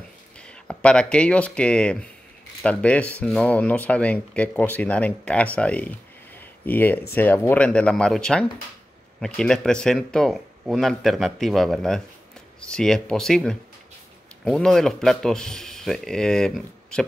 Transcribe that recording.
Para aquellos que tal vez no saben qué cocinar en casa y se aburren de la Maruchan, aquí les presento una alternativa, ¿verdad? Si es posible. Uno de los platos, se